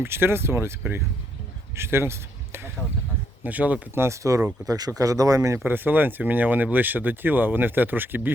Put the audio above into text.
У 14-му році приїхав? 14? Начало 15. Начало 15-го року. Так що каже, давай мені переселенців, мені вони ближче до тіла, вони в те трошки більше.